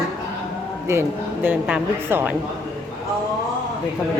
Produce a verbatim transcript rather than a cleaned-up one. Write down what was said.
เดินเดินตามลูกศร เดินเข้าไป